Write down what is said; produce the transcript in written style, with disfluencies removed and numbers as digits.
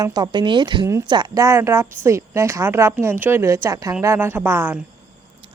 ต่อไปนี้ถึงจะได้รับสิทธิ์นะคะรับเงินช่วยเหลือจากทางด้านรัฐบาล